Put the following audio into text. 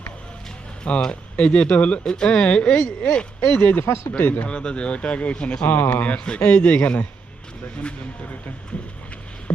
এই যে এটা হলো, এই যে ফার্স্টটা এটা। আলাদা যে ওইটা আগে ওইখানে ছিল, এখন নিয়ে আসছে। এই যে এখানে। দেখেন zoom করে এটা।